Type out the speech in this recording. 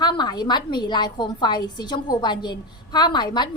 ผ้าไหมมัดหมี่ลายโคมไฟ สีชมพูบานเย็น ผ้าไหมมัด